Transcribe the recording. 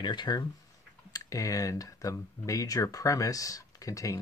Term, and the major premise contains